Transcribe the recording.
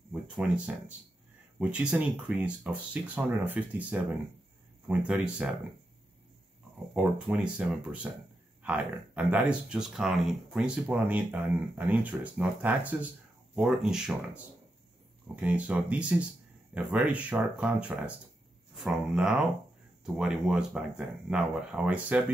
with 20 cents, which is an increase of 657.37 or 27% higher. And that is just counting principal and interest, not taxes or insurance. Okay, so this is a very sharp contrast from now to what it was back then. Now, how I said